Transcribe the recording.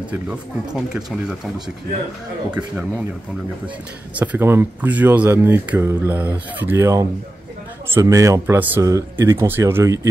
De l'offre, comprendre quelles sont les attentes de ses clients pour que finalement on y réponde le mieux possible. Ça fait quand même plusieurs années que la filière se met en place et des conciergeries.